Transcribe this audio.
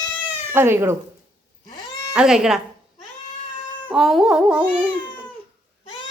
അത് കഴിക്കടോ, അത് കഴിക്കടാ. ഓ ഓ ഓ.